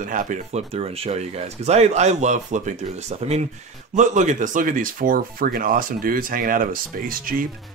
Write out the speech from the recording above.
Happy to flip through and show you guys, because I love flipping through this stuff. I mean, look at this. Look at these four freaking awesome dudes hanging out of a space Jeep.